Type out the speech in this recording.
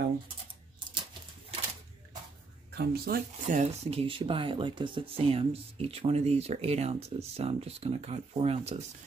Comes like this, in case you buy it like this at Sam's. Each one of these are 8 ounces, so I'm just going to cut 4 ounces.